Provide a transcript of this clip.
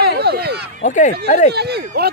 Oke, ayo.